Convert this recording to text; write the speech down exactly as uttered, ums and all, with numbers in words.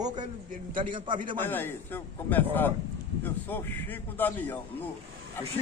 Boca, ele, ele não tá ligando pra vida mais não. Peraí, se eu começar, eu sou Chico Damião. No,